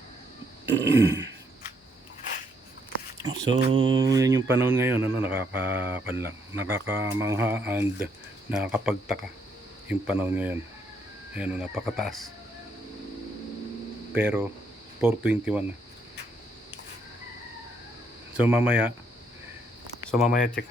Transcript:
So, yan yung panahon ngayon, ano, nakakamangha and nakakapagtaka yung panahon ngayon. Ayan, oh, napakataas. Pero 4:21 na. So mamaya check.